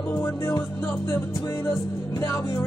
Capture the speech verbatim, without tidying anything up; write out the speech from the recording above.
When there was nothing between us, now we.